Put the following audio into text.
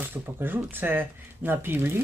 Просто покажу. Це на пів.